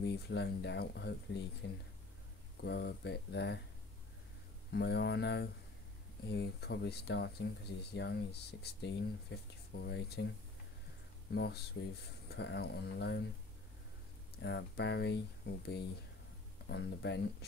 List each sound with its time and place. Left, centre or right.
0.0 s speech: left
4.6 s speech: left
11.3 s speech: left
14.4 s speech: left